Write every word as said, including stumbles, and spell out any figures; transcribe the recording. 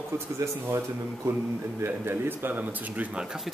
Kurz gesessen heute mit dem Kunden in der, in der Lesbar, wenn man zwischendurch mal einen Kaffee